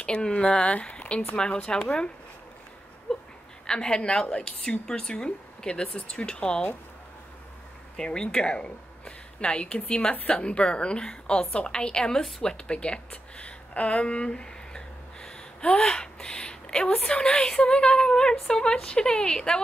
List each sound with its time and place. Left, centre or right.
0.0 s a woman's voice: centre
3.1 s a sound: centre
3.6 s a woman's voice: centre
8.0 s a woman's voice: centre
12.5 s a woman's voice: centre
17.6 s a woman's voice: centre